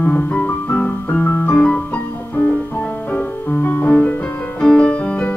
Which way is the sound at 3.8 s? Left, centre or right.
Centre.